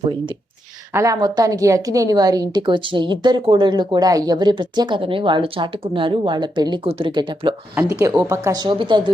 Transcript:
పోయింది. అలా మొత్తానికి అక్కినేని వారి ఇంటికి వచ్చిన ఇద్దరు కోడళ్ళు కూడా ఎవరి ప్రత్యేకతని వాళ్ళు చాటుకున్నారు వాళ్ళ పెళ్లి కూతురు గెటప్లో. అందుకే ఓ పక్క శోభిత.